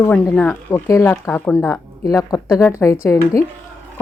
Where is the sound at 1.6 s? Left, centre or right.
Left.